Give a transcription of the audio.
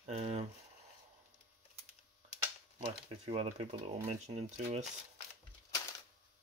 Might have a few other people that will mention it to us.